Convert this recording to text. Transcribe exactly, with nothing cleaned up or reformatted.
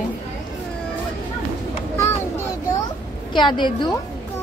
हाँ, दे दो। क्या दे दूं?